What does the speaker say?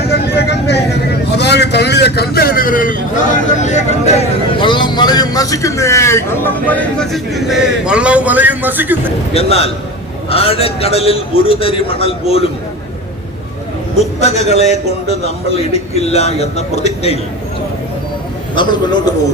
അദാനി തള്ളിയ കണ്ടെയ്നറുകൾ വള്ളം വലയും നശിക്കുന്നേ, വള്ളവും വലയും നശിക്കുന്നേ. എന്നാൽ ആഴക്കടലിൽ ഒരു തരി മണൽ പോലും കുത്തകകളെ കൊണ്ട് നമ്മൾ എടുക്കില്ല എന്ന പ്രതിജ്ഞയിൽ നമ്മൾ മുന്നോട്ട് പോകും.